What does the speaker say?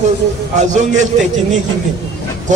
Azongeli technique ni.